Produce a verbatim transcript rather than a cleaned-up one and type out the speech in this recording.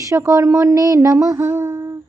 বিশ্বকর্মণে নমঃ।